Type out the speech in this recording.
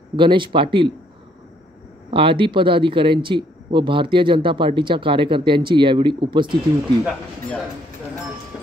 गणेश पाटील आदी पदाधिकाऱ्यांची व भारतीय जनता पार्टीच्या कार्यकर्त्यांची यावेळी उपस्थिती होती.